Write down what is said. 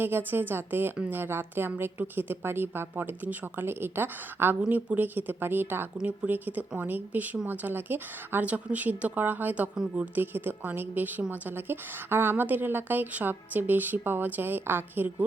গেছে যাতে রাত্রে আমরা একটু খেতে পারি বা পরের দিন সকালে এটা আগুনে পুড়ে খেতে পারি। এটা আগুনে পুড়ে খেতে অনেক বেশি মজা লাগে। আর যখন সিদ্ধ করা হয় তখন গুড় দিয়ে খেতে অনেক বেশি মজা লাগে। আর আমাদের এলাকায় সবচেয়ে বেশি পাওয়া যায় আখের গুড়।